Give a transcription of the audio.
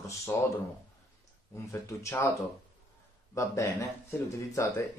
Rossodromo, un fettucciato, va bene se li utilizzate